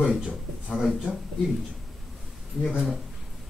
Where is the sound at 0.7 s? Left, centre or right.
Centre.